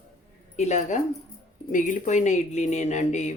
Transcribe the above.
ఇలాగా మిగిలిపోయిన ఇడ్లీనేనండి.